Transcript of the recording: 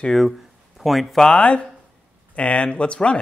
To 0.5, and let's run it.